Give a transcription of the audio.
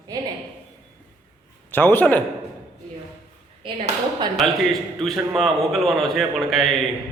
એને જવું છે ને? લ્યો. એના તોફાન. કાલથી ટ્યુશનમાં મોકલવાનો છે, પણ કાંઈ.